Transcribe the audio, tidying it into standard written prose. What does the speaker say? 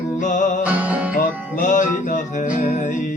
Hak la ilahe.